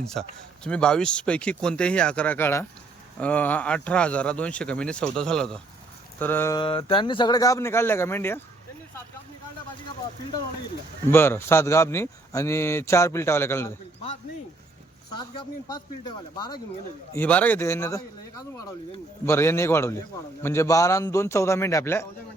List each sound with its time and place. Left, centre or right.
0.0 s a man's voice: centre
11.1 s a man's voice: centre
15.1 s speech: centre
17.1 s a man's voice: centre